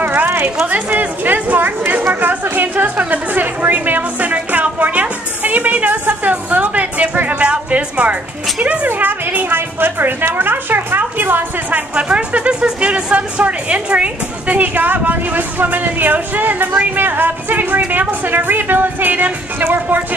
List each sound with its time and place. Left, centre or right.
0.0 s a sound: right
0.7 s speech: right
2.5 s music: right
8.8 s speech: right
11.7 s speech: right